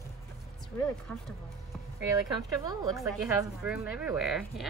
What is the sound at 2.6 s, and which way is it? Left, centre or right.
A woman's voice, centre.